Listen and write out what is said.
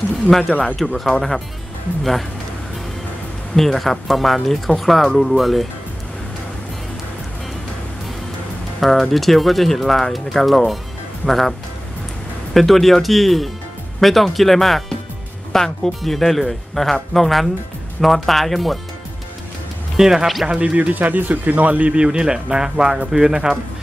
น่าจะหลายจุดกว่าเขานะครับนะ นี่นะครับประมาณนี้คร่าวๆรัวๆเลย detail ก็จะเห็นลายในการหล่อนะครับ เป็นตัวเดียวที่ไม่ต้องคิดอะไรมาก ตั้งปุ๊บยืนได้เลยนะครับ นอกนั้นนอนตายกันหมด นี่แหละครับการรีวิวที่ชัดที่สุดคือนอนรีวิวนี่แหละนะวางกับพื้นนะครับ